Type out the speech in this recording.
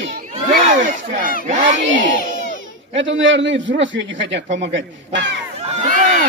Елочка, гори! Это, наверное, и взрослые не хотят помогать. Два.